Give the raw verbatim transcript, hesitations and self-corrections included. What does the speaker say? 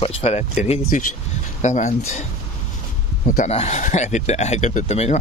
Vagy feletti rész is lement. Utána elkötöttem egy.